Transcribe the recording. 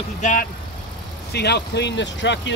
Look at that. See how clean this truck is?